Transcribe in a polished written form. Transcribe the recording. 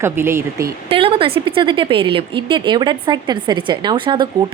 വിലയിരുത്തി. തെളിവ് നശിപ്പിച്ചതിന്റെ പേരിലും Indian evidence act അനുസരിച്ച് നൌഷാദ്.